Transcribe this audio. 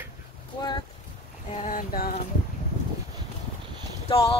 Work and doll.